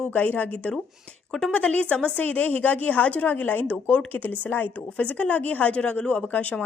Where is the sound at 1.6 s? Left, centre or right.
Left.